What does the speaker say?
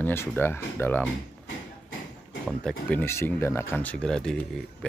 Sudah dalam kontak finishing dan akan segera di.